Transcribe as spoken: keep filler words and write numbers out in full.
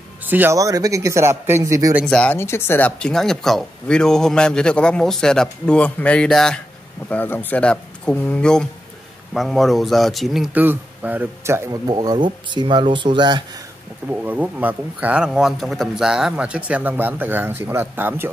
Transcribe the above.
Xin chào các bác đến với kênh xe đạp, kênh review đánh giá những chiếc xe đạp chính hãng nhập khẩu. Video hôm nay em giới thiệu các bác mẫu xe đạp đua Merida, một dòng xe đạp khung nhôm mang model R chín không bốn và được chạy một bộ group Shimano Soza, một cái bộ group mà cũng khá là ngon trong cái tầm giá mà chiếc xe em đang bán tại cửa hàng chỉ có là tám triệu.